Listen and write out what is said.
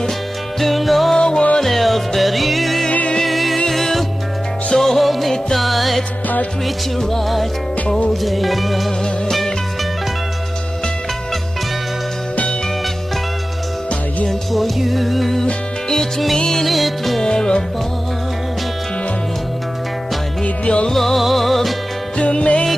To no one else but you. So hold me tight, I'll treat you right all day and night. I yearn for you each minute we're apart, my love. I need your love to make.